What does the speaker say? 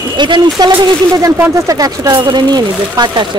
এটা নিচতলা থেকে কিনতে যান 50 টাকা 100 টাকা করে নিয়ে নেবে পার।